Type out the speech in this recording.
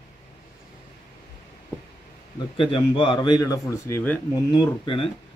ഇതൊക്കെ jumbo 60-ലുള്ള full sleeve 300 റുപ്യാണ്.